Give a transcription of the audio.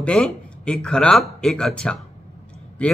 होते हैं, एक खराब एक अच्छा।